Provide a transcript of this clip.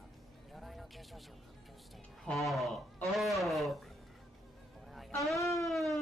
鎧の継承者を発表していない。 Huh. Oh. 俺は Oh.